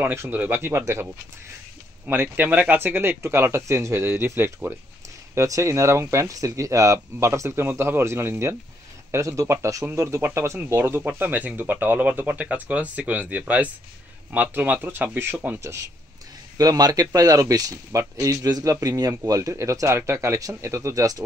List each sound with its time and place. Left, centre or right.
0.0 s speech: right
0.3 s speech: right
0.6 s speech: right
2.0 s speech: right
5.3 s speech: right
9.1 s speech: right
10.8 s speech: right
15.6 s speech: right
16.5 s speech: right
19.5 s speech: right